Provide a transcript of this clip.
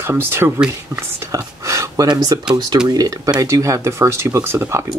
Comes to reading stuff when I'm supposed to read it, but I do have the first two books of the Poppy.